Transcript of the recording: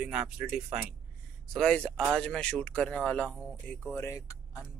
Doing absolutely fine. So guys, आज मैं shoot करने वाला हूँ एक और एक।